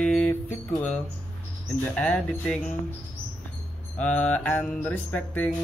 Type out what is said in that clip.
Difficult in the editing and respecting.